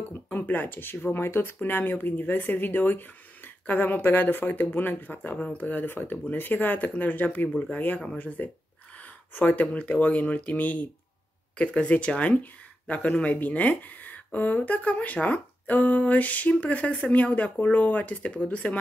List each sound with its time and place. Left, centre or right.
0.3 s speech: left
1.6 s speech: left
5.4 s speech: left
5.8 s speech: left
8.9 s a sound: left
9.8 s speech: left
11.5 s speech: left